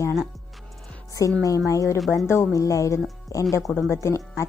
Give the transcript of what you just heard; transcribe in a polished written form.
സിനിമയുമായി ഒരു ബന്ധവുമില്ലായിരുന്നു എന്റെ കുടുംബത്തിന്.